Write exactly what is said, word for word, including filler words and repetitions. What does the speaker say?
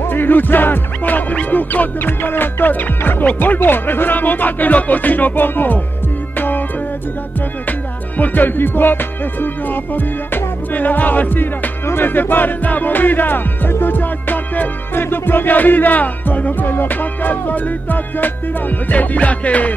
Y luchar para que ningún te venga a levantar. Tanto polvo, resonamos más que los cochinos bombo. Y no me digan que me tira, porque el hip hop es una familia. No me la hagas tira, no me separes la movida. Esto ya es parte de tu propia vida. Bueno, que los cantes solitos se tiran. Te tiraste.